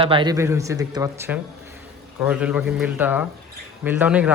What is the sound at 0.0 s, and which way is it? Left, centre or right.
Speech, centre.